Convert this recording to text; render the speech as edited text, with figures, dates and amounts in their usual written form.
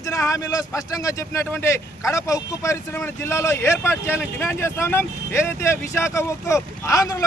హామీలో స్పష్టంగా చెప్పినటువంటి కడప ఉక్కు పరిశ్రమను జిల్లాలో ఏర్పాటు చేయాలని డిమాండ్ చేస్తా ఉన్నాం. ఏదైతే విశాఖ ఉక్కు ఆంధ్రలో.